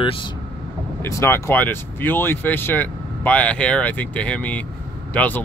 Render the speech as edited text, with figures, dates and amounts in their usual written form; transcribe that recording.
It's not quite as fuel efficient by a hair. I think the Hemi does a